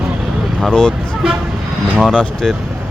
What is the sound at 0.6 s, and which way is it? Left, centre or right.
Speech, centre.